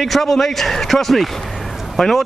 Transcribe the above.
Big trouble, mate. Trust me. I know.